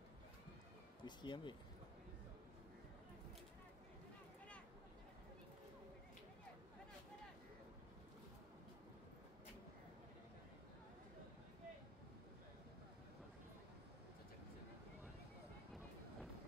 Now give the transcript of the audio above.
Whisky ambil.